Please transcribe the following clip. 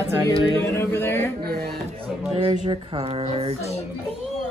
That's what you were doing over there? Yeah. There's your card.